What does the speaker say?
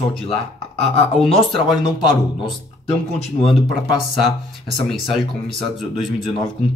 De lá. O nosso trabalho não parou, nós estamos continuando para passar essa mensagem, começar 2019 com